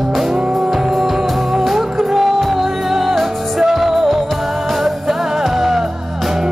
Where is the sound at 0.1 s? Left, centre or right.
Centre.